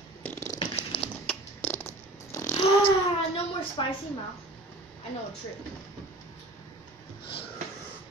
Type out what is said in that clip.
No more spicy mouth. I know a trick.